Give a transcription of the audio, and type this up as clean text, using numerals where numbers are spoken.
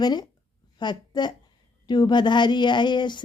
ഭക്ത രൂപധാരിയായ.